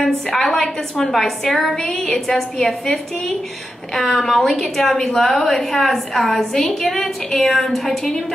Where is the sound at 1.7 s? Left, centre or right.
Centre.